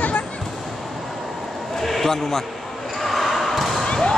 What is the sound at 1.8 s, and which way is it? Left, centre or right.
Speech, centre.